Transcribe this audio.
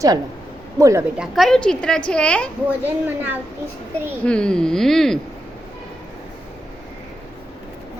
ચલો, બોલો બેટા, કયું ચિત્ર છે? ભોજન બનાવતી સ્ત્રી.